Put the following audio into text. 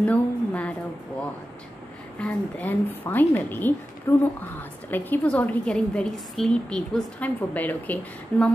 No matter what. And then finally, Bruno asked, like he was already getting very sleepy. It was time for bed, okay? And Mama